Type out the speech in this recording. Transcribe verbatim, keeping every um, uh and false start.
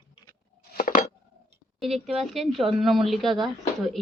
এই দেখতে পাচ্ছেন চন্দ্রমল্লিকা গাছ, তো।